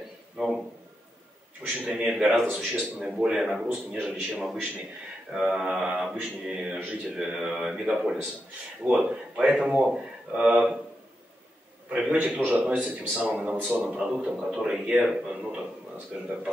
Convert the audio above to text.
Ну, в общем-то, имеют гораздо существенные более нагрузки, нежели чем обычный житель мегаполиса. Вот. Поэтому пробиотик тоже относится к тем самым инновационным продуктам, которые, ну, так, скажем так,